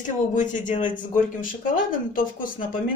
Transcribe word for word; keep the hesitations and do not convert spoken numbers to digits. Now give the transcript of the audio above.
Если вы будете делать с горьким шоколадом, то вкус напоминает.